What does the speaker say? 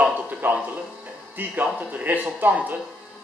Kant op te kantelen. Die kant, het resultante.